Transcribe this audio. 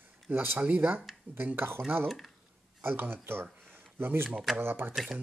la salida de encajonado al conector. Lo mismo para la parte